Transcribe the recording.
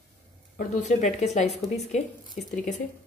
और दूसरे ब्रेड के स्लाइस को भी इसके इस तरीके से।